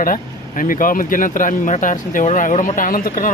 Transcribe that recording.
आम्ही गावामध्ये गेल्यानंतर आम्ही मराठा आरक्षणाचा एवढा एवढा मोठा आनंद करणार.